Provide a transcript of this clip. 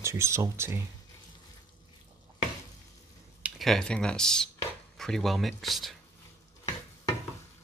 Too salty. Okay, I think that's pretty well mixed.